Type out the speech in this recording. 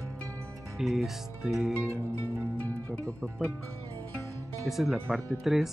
Esa es la parte 3.